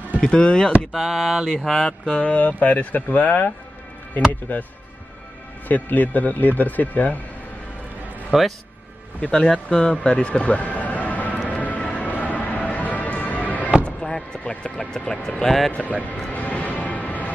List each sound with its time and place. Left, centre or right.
0.2 s speech: centre
0.9 s a sound: centre
1.6 s a sound: centre
2.0 s speech: left
5.7 s speech: left
8.3 s a man's voice: centre
9.2 s speech: centre; by 11.3 s left
11.4 s music: left
12.2 s fireworks: left
13.8 s speech: centre
15.7 s speech: left
16.3 s music: left